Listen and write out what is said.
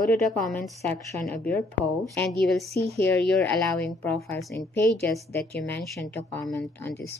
Go to the comment section of your post and you will see here you're allowing profiles and pages that you mentioned to comment on this.